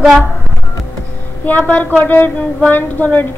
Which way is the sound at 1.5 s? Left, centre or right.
Left.